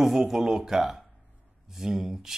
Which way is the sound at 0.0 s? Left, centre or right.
Centre.